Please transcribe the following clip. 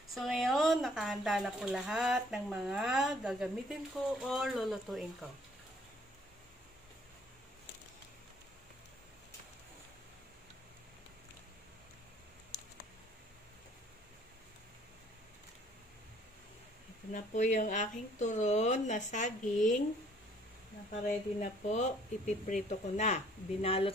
So ngayon, nakahanda na po lahat ng mga gagamitin ko or lulutuin ko. Ito na po yung aking turon na saging. Naka-ready na po. Ipiprito ko na. Binalot